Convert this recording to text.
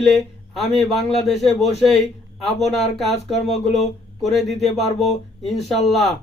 আমি বাংলাদেশে বসেই আপনার কাজকর্মগুলো করে দিতে পারবো ইনশাল্লাহ।